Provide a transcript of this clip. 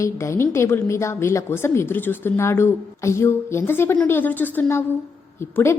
Dining table మీద వీళ్ల కోసం ఎదురు చూస్తున్నాడు. అయ్యో, ఎంతసేపటి నుండి ఎదురు చూస్తున్నావు? ఇప్పుడే.